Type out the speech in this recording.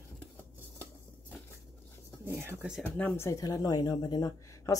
นี่เฮาก็สิเอาน้ำใส่เทื่อละหน่อยเนาะบัดนี้เนาะ เฮา